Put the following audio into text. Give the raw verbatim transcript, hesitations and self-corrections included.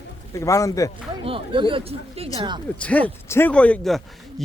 이렇게 많은데 어, 여기가 주택이잖아. 최 최고 이제.